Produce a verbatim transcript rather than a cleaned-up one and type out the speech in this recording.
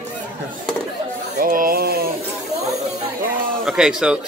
Oh. Okay, so.